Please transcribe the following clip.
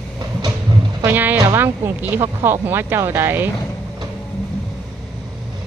พ่อใหญ่ระวังปุงกี้เขาเคาะหัวเจ้าใด